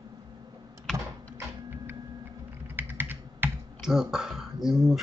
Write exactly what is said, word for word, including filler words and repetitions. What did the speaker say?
Так, немножко.